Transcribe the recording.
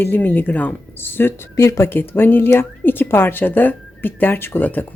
Mg süt, 1 paket vanilya, 2 parça da bitter çikolata.